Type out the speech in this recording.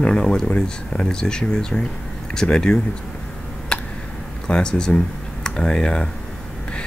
I don't know what his issue is, right? Except I do his glasses, and I.